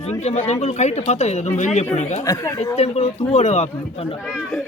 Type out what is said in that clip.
ಜಿಂಕೆ ಮತ್ತೆ ಎಂಕುಲು ಕೈಟ್ ಪತ ಇದೆ ತುಂಬ ಎಲ್ಲಿ ಎಪ್ಪುನಾಗ ಇತ್ತೆ ಎಂಕುಲು ತೂವಡ ಆಪುಂಡು ಪಂಡ.